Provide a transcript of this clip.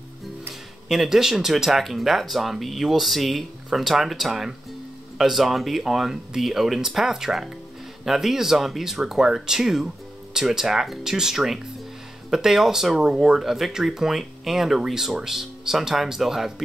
In addition to attacking that zombie, you will see from time to time a zombie on the Odin's Path track. Now these zombies require 2 to attack, 2 strength, but they also reward a victory point and a resource. Sometimes they'll have